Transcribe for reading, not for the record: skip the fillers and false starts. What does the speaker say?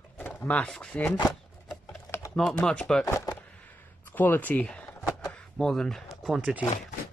Masks in. Not much, but it's quality more than quantity.